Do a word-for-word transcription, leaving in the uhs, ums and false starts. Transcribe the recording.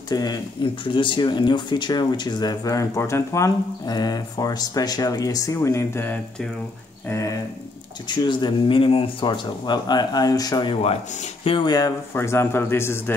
To introduce you a new feature, which is a very important one. Uh, for special E S C, we need uh, to uh, to choose the minimum throttle. Well, I, I'll show you why. Here we have, for example, this is the